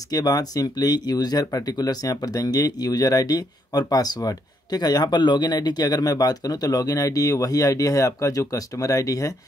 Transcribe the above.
इसके बाद simply user particulars यहाँ पर देंगे, यूज़र आईडी और पासवर्ड, ठीक है। यहाँ पर लॉगिन आईडी की अगर मैं बात करूँ तो लॉगिन आईडी वही आईडी है आपका जो कस्टमर आईडी है।